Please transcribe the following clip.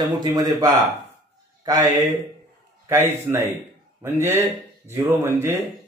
मुठीमध्ये पहा काय आहे, काहीच नाही. म्हणजे झिरो म्हणजे.